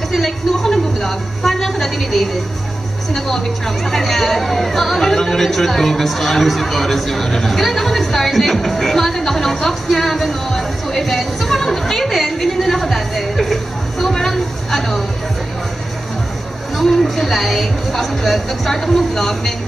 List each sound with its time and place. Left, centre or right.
0.1 s a woman's voice: centre
16.7 s speech: centre